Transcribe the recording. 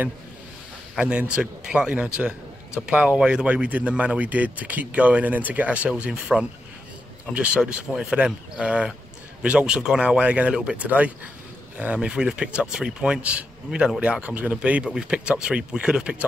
And then to plough away the way we did in the manner we did, to keep going and then to get ourselves in front. I'm just so disappointed for them. Results have gone our way again a little bit today. If we'd have picked up 3 points, we don't know what the outcome's going to be, but we've picked up three. We could have picked up.